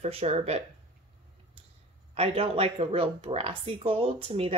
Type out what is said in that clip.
For sure, but I don't like a real brassy gold. To me,